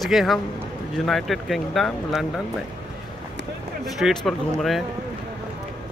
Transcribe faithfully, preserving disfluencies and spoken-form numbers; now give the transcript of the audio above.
गए हम United kingdom London में, स्ट्रीट्स पर घूम रहे हैं।